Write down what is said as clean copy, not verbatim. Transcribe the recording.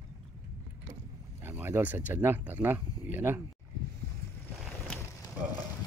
Yan mga idol, sadyad na, tara na, uwi na.